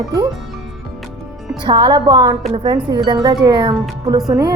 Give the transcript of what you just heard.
చాలా బాగుంటుంది ఫ్రెండ్స్. ఈ విధంగా పులుసుని.